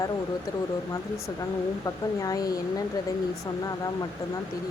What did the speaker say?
ஒரு ஒருத்தர் ஒரு ஒரு மாதிரி சொல்கிறாங்க. உன் பக்கம் நியாயம் என்னன்றதை நீ சொன்னால் தான் மட்டும்தான் தெரியும்.